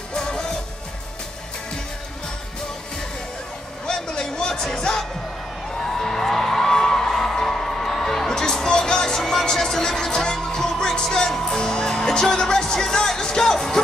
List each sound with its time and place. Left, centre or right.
0.1 s music: centre
3.8 s a sound: centre
4.7 s music: centre